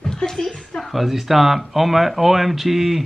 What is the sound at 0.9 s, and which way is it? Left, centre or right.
Speech, centre.